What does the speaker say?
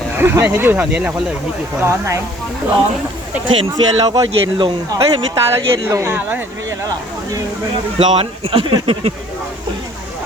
เนี่ยฉันอยู่แถวนี้แหละเขาเลยมีกี่คน ร้อนไหม ร้อน เห็นเฟียนแล้วก็เย็นลงเฮ้ยเห็นมิตาแล้วเย็นลง แล้วเห็นไม่เย็นแล้วเหรอ ร้อน